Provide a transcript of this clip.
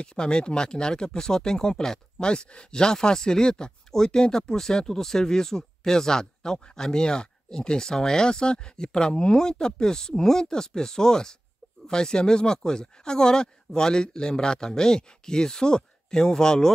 Equipamento, maquinário que a pessoa tem completo, mas já facilita 80% do serviço pesado. Então, a minha intenção é essa e para muitas pessoas vai ser a mesma coisa. Agora, vale lembrar também que isso tem um valor.